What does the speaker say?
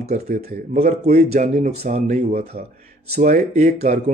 करते थे, मगर कोई जानी नुकसान नहीं हुआ था, सिवाय एक कारकुन।